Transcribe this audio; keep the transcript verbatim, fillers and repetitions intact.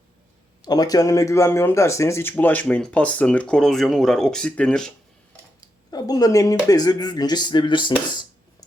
Ama kendime güvenmiyorum derseniz hiç bulaşmayın. Paslanır, korozyona uğrar, oksitlenir. Bunu da nemli bir bezle düzgünce silebilirsiniz.